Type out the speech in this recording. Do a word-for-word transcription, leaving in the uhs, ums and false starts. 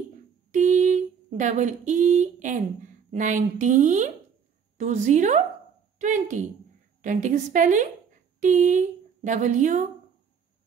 T double E N nineteen two zero twenty. Twenty की spelling T W.